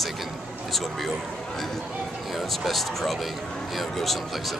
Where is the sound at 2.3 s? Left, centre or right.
Centre.